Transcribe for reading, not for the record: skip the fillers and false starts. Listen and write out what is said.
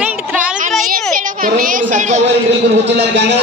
కుర్రలు సత్యబాబు గారి ఇంటికి కూర్చున్నారు. గంగా.